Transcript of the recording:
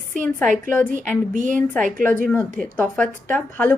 In psychology and BA in সাইকোলজির মধ্যে তফাতটা ভালো।